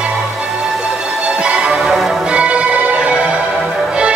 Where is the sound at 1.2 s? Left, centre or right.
Right.